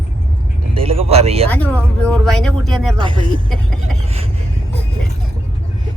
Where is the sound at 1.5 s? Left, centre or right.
Centre.